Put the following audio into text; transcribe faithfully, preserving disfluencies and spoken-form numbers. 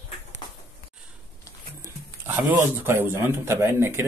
حبيبي واصدقائي، وزي ما أنتم متابعينا كده.